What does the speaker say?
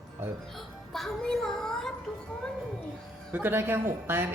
เออ บ้าไม่รอดทุกคน เฮ้ยก็ได้แค่6แต้ม